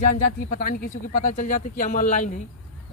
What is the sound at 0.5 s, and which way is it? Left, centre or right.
Speech, left.